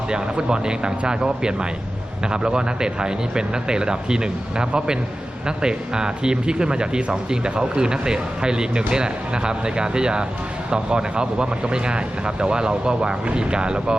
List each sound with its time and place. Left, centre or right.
0.1 s speech: right